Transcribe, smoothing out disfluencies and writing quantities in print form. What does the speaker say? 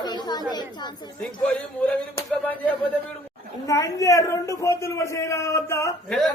ఇంకో ఈ మూల వీడి బుక్క పని చేయకపోతే వీడు. నంజే రెండు పొద్దులు కూడా చేయరావద్దా?